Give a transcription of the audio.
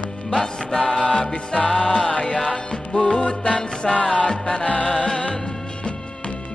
Basta Bisaya, butan sa tanan.